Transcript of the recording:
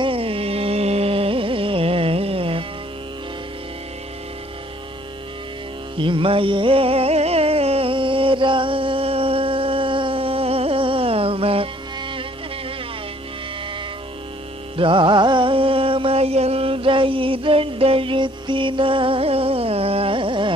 இமையே ராம ராம என்ற இரண்டெழுத்தினார்.